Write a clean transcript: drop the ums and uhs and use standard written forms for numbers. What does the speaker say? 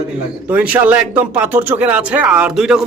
তো ইনশাআল্লাহ একদম পাথর চোখের আছে। আর দুইটা।